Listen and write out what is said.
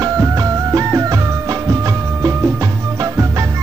(no speech)